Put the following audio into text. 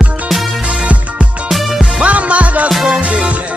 Mama kasibongile.